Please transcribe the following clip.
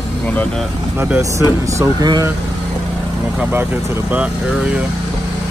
We're gonna let that sit and soak in. We're gonna come back here to the back area.